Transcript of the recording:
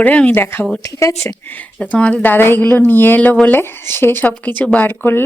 করে আমি দেখাবো, ঠিক আছে? তো তোমাদের দাদা এগুলো নিয়ে এলো বলে সে সব কিছু বার করলো।